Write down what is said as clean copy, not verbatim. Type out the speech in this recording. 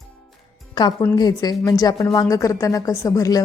कापून घ्यायचे. म्हणजे आपण वांगं करताना कसं भरलं.